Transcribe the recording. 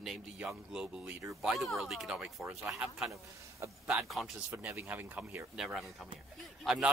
Named a young global leader by the World Economic Forum, so I have kind of a bad conscience for never having come here. I'm not.